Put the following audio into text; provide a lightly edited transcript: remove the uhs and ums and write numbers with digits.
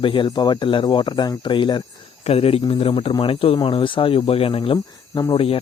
Power tiller, water tank, trailer, கதிரடிக்கும் இயந்திரம் மற்றும் அனைத்து விதமான விவசாய உபகரணங்களும் நம்மளுடைய